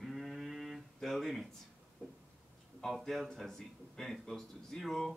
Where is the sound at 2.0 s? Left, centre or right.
Centre.